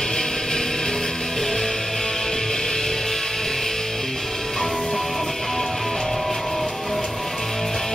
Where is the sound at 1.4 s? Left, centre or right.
Centre.